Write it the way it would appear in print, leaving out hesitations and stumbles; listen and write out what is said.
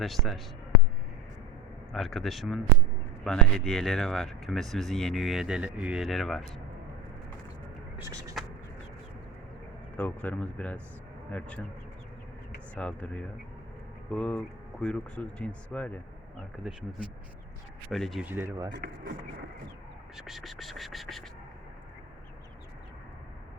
Arkadaşlar, arkadaşımın bana hediyeleri var. Kümesimizin yeni üyeleri var. Kış kış kış. Tavuklarımız biraz hırçın saldırıyor. Bu kuyruksuz cins var ya, arkadaşımızın öyle civcivleri var. Kış kış kış kış kış kış kış.